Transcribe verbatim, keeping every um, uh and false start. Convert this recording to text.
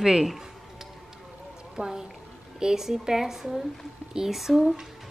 Vê. Põe esse peça, isso.